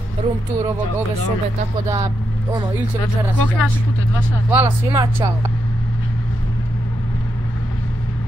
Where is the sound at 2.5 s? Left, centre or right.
Centre.